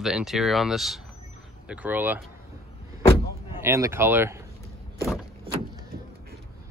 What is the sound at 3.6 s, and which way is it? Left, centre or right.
Speech, centre.